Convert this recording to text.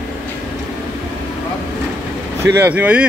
Filézinho aí?